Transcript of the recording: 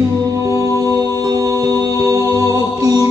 Tú.